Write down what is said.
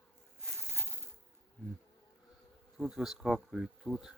Тут вискакують, тут.